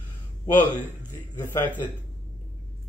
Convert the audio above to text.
Well, the fact that